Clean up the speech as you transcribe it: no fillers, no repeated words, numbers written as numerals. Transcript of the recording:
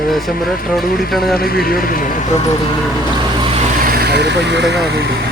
ഏകദേശം ഒരു 8:30 കൂടിയിട്ടാണ് ഞാൻ ഈ വീഡിയോ എടുക്കുന്നത്. 8:30 9 മണി കൂടി അതിൽ ഭംഗിയോടെ കാണുന്നുണ്ട്.